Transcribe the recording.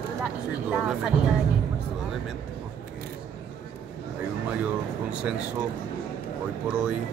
Sí, indudablemente, porque hay un mayor consenso hoy por hoy.